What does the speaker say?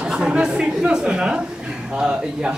Sona Sitno Sona? Yeah.